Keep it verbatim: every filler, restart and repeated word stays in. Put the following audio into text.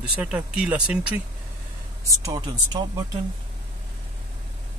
The setup, keyless entry, start and stop button.